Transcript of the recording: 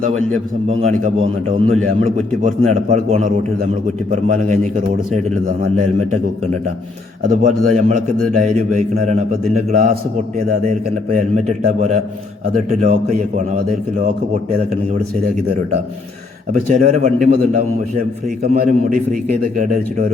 വലിയ സംഭവം കാണിക്കാൻ പോകുന്നുട്ടോ. ഒന്നുമില്ല, നമ്മൾ കുറ്റിപ്പുറത്ത് നിന്ന് എടപ്പാൾക്ക് പോകണ റൂട്ടിൽ നമ്മൾ കുറ്റിപ്പുറം പാലം കഴിഞ്ഞേക്ക് റോഡ് സൈഡിൽ ഇതാ നല്ല ഹെൽമെറ്റൊക്കെ വെക്കുന്നുണ്ട് കേട്ടോ. അതുപോലെ ഇതാ നമ്മളൊക്കെ ഇത് ഡയറി ഉപയോഗിക്കുന്നവരാണ്. അപ്പോൾ ഇതിന്റെ ഗ്ലാസ് പൊട്ടിയത് അതേ തന്നെ ഇപ്പോൾ ഹെൽമെറ്റ് ഇട്ടാൽ പോരാ, അതിട്ട് ലോക്ക് ചെയ്യൊക്കെ വേണം. അതേക്ക് ലോക്ക് പൊട്ടിയതൊക്കെ ഉണ്ടെങ്കിൽ ഇവിടെ ശരിയാക്കി തരും കേട്ടോ. അപ്പോൾ ചിലവരെ വണ്ടി മുതലുണ്ടാവും, പക്ഷേ ഫ്രീക്കന്മാർ മുടി ഫ്രീക്ക് ചെയ്ത് കേടടിച്ചിട്ട്.